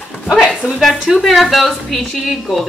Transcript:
Okay, so we've got two pair of those peachy goldy.